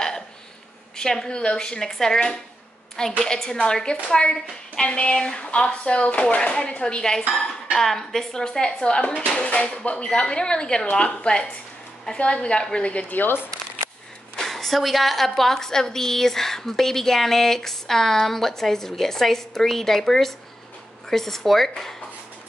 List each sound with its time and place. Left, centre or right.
0.9 s a woman's voice: centre
9.0 s a woman's voice: left
13.1 s speech: left
14.3 s a woman's voice: centre